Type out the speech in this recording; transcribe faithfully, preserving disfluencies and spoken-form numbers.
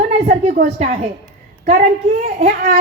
नैसर्गिक गोष्ट आहे, कारण की हे.